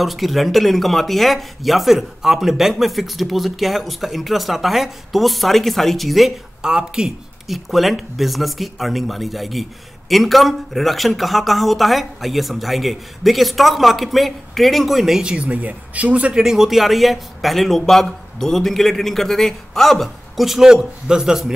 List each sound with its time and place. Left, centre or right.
0.0 s speech: centre
6.6 s speech: centre
7.4 s speech: centre
15.2 s speech: centre
16.3 s speech: centre